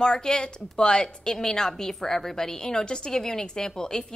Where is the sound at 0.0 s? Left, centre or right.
Centre.